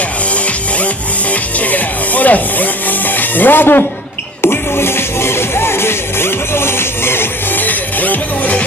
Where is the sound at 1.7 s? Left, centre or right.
Left.